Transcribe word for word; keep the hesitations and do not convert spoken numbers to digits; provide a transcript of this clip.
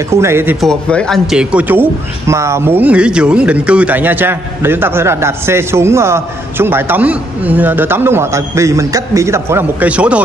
Khu này thì phù hợp với anh chị cô chú mà muốn nghỉ dưỡng định cư tại Nha Trang, để chúng ta có thể là đạp xe xuống xuống bãi tắm để tắm, đúng không ạ? Tại vì mình cách biển chỉ tầm khoảng là một cây số thôi.